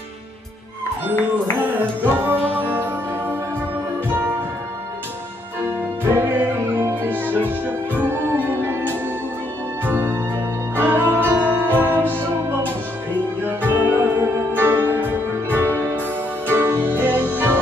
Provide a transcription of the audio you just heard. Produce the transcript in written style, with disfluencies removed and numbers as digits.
You have gone, made me such a fool. I'm so lost in your love. And